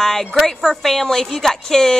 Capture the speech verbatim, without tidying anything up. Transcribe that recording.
Great for family. If you've got kids.